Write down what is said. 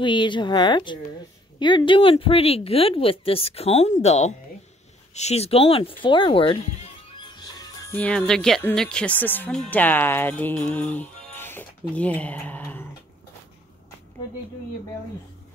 Sweetheart. You're doing pretty good with this cone, though. She's going forward. Yeah, they're getting their kisses from Daddy. Yeah. What they do your belly?